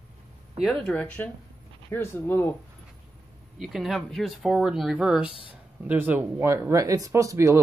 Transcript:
The other direction, here's a little, you can have, here's forward and reverse. There's a wire, it's supposed to be a little